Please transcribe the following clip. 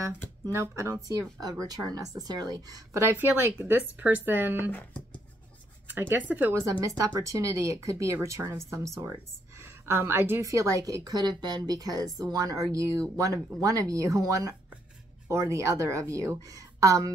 Nope, I don't see a return necessarily. But I feel like this person, I guess if it was a missed opportunity, it could be a return of some sorts. I do feel like it could have been because one or the other of you,